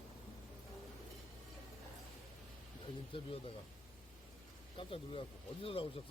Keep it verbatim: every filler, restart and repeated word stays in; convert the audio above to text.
인터뷰하다가 깜짝 놀라갖고 어디서 나오셨어요?